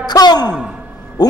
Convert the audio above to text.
கும்.